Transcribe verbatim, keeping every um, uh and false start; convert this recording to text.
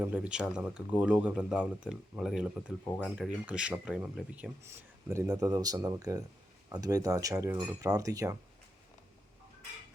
ലഭിച്ചാൽ നമുക്ക് ഗോലോക വൃന്ദാവനത്തിൽ വളരെ എളുപ്പത്തിൽ പോകാൻ കഴിയും, കൃഷ്ണപ്രേമം ലഭിക്കും. എന്നിട്ട് ഇന്നത്തെ ദിവസം നമുക്ക് അദ്വൈത ആചാര്യരോട് പ്രാർത്ഥിക്കാം.